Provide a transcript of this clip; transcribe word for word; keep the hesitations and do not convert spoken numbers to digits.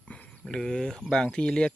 หรือบางที่เรียก